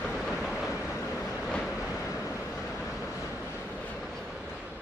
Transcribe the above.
(no speech)